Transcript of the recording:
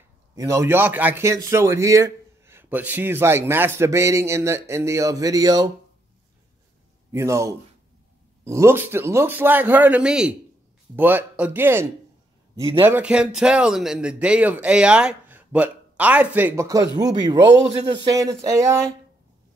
You know, y'all, I can't show it here, but she's like masturbating in the video. You know, looks like her to me. But again, you never can tell in the day of AI. But I think because Rubi Rose isn't saying it's AI,